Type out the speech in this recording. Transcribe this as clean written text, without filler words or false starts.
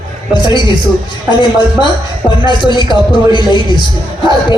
बसाडी दिसू आणि मधमा 50 तोली कापूरवडी लई दिसू. हा.